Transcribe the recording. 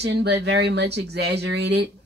But very much exaggerated.